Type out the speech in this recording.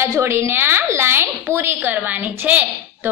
જોડીને આ લાઈન પૂરી કરવાની છે. તો